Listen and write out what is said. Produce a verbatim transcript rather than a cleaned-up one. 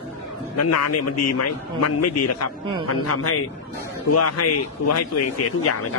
นานๆเนี่ยมันดีไหมมันไม่ดีนะครับ มันทำให้ตัวให้ตัวให้ตัวเองเสียทุกอย่างเลยครับ